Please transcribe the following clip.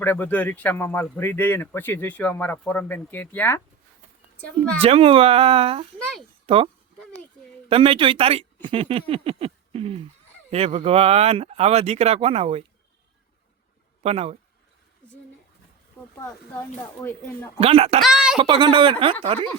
આપણે બધો રિક્ષામાં માલ ભરી દઈએ ને પછી જઈશું અમારા ફોરમબેન કે ત્યાં જમવા. તો તમે જો તારી, હે ભગવાન, આવા દીકરા કોના હોય? કોના હોય? પપ્પા ગાંડા હોય એના. ગાંડા? તારા પપ્પા ગાંડા હોય ને? હા, તારી.